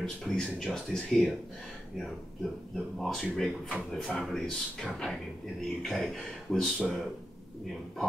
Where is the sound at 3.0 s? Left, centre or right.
Centre.